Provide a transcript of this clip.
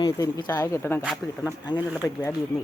എനിക്ക് ചായ കിട്ടണം, കാപ്പി കിട്ടണം, അങ്ങനെയുള്ള പരിപാടിയൊന്നും.